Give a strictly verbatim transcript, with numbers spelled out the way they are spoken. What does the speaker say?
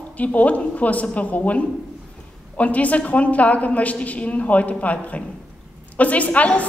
die Bodenkurse beruhen. Und diese Grundlage möchte ich Ihnen heute beibringen. Es ist alles